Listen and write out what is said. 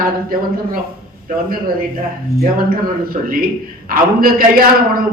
அது வந்துடுறோம், வந்துடுற ரைட்டா வந்துடுறோம்னு சொல்லி அவங்க கையால உணவு.